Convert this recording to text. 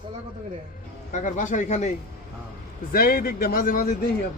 কলা কত করে? কাকার বাসা এখানেই। যাই দিক দিয়ে মাঝে মাঝে দেখি।